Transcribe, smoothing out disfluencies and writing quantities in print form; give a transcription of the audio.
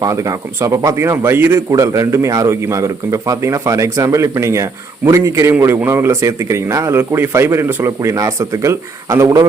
பாதுகாக்கும். ஸோ அப்போ பார்த்தீங்கன்னா வயிறு குடல் ரெண்டுமே ஆரோக்கியமாக இருக்கும். இப்போ பார்த்தீங்கன்னா ஃபார் எக்ஸாம்பிள் இப்போ நீங்கள் முருங்கைக்கீரை உங்களுடைய உணவுகளை சேர்த்துக்கிறீங்கன்னா அதில் இருக்கக்கூடிய ஃபைபர் என்று சொல்லக்கூடிய நார்சத்துக்கள் அந்த உணவு.